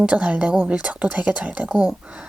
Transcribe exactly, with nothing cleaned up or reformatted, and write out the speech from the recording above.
진짜 잘 되고 밀착도 되게 잘 되고.